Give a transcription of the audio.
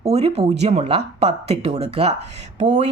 ഒരു പൂജ്യമുള്ള 10 ഇട്ട് കൊടുക്കുക.